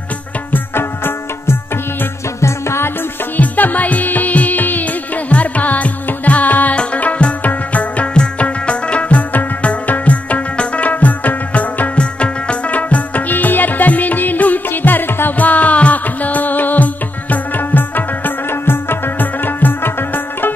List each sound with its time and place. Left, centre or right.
0.5 s music: left
2.4 s music: left
3.3 s music: left
15.3 s music: left